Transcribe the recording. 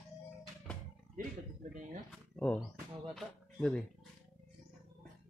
Dili ba ito ganyan? Oo. Mga bata. Dili.